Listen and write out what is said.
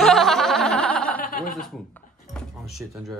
Where's the spoon? Oh shit, Andrea.